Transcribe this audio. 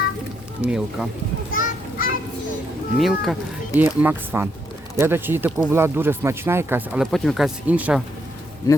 Мілка. Мілка і Макс Фан. Я, до речі, її таку була дуже смачна якась, але потім якась інша не.